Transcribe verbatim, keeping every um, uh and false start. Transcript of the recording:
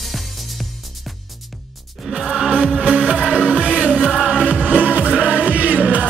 Перлина.